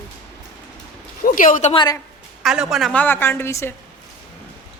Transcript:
શું કેવું તમારે આ લોકોના માવા કાંડ વિશે?